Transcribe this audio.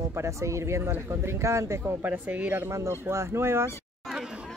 Para seguir viendo a las contrincantes, como para seguir armando jugadas nuevas.